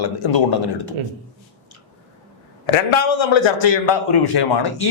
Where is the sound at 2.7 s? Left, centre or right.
Left.